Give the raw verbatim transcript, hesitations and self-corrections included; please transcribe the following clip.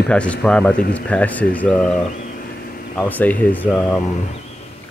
Past his prime. I think he's past his, uh, I'll say his, um,